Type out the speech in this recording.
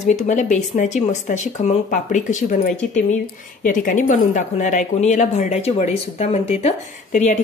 मी तुम्हाला बेसनाची मस्त अशी खमंग पापडी कशी बनवायची ते मी या ठिकाणी बनवून दाखवणार आहे. कोणी याला भरड्याचे वडे सुद्धा म्हणते. तर या